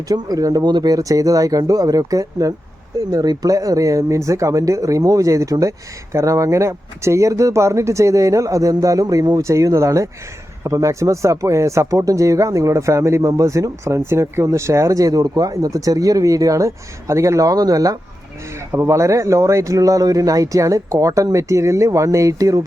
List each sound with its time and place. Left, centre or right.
0.1 s speech: right
18.7 s speech: right